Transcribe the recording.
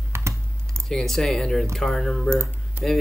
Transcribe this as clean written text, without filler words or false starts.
So you can say enter the car number. Maybe